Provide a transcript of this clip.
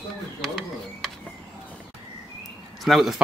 So now got the